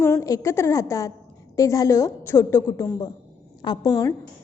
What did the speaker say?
मिळून एकत्र राहतात ते झालं छोटं कुटुंब. आपण.